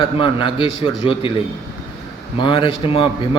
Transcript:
ગુજરાતમાં નાગેશ્વર જ્યોતિર્લિંગ, મહારાષ્ટ્રમાં ભીમા.